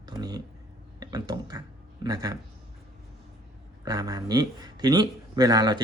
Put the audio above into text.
ตรงนี้ มันตรงกันนะครับ ประมาณนี้ ทีนี้เวลาเราจะ